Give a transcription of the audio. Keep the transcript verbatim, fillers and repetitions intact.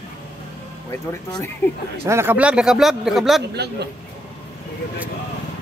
Wait, turi turi. Sana naka-vlog, naka-vlog, naka-vlog. Vlog ba?